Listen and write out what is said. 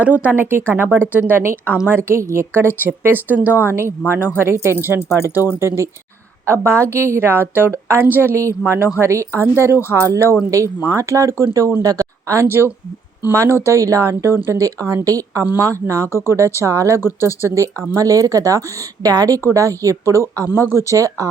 తనకి కనబడుతుందని అమర్కి ఎక్కడ చెప్పేస్తుందో అని మనోహరి టెన్షన్ పడుతూ ఉంటుంది. బాగి, రాథోడ్, అంజలి, మనోహరి అందరూ హాల్లో ఉండి మాట్లాడుకుంటూ ఉండగా అంజు మనుతో ఇలా అంటూ ఉంటుంది, ఆంటీ అమ్మ నాకు కూడా చాలా గుర్తొస్తుంది, అమ్మ లేరు కదా, డాడీ కూడా ఎప్పుడు అమ్మ గుచ్చే.